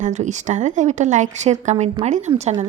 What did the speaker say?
ಏನಾದರೂ ಇಷ್ಟ ಆದರೆ ದಯವಿಟ್ಟು like, share, comment ಮಾಡಿ ನಮ್ಮ ಚಾನಲ್.